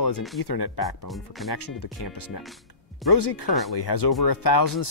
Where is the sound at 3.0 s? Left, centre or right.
Left.